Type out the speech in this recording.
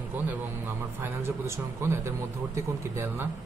কোণ এবং আমার ফাইনাল যে প্রতিসরণ কোণ, এদের মধ্যবর্তী কোণ কি ডেল না?